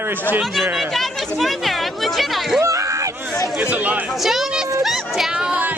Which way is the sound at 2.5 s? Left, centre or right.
Right.